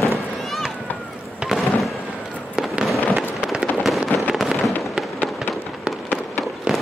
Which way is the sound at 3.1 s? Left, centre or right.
Centre.